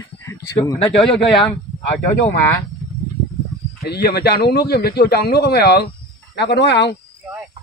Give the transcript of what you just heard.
Nó chở vô chưa em? Ờ chở vô mà. Thì giờ mà cho nó uống nước chứ mà chưa cho nước không mày? Nó có nói không?